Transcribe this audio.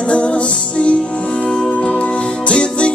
Tennessee? Do you think?